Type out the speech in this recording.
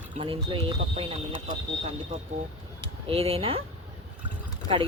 మన ఇంట్లో ఏ పప్పు అయినా, మినపప్పు, కందిపప్పు ఏదైనా కడిగి.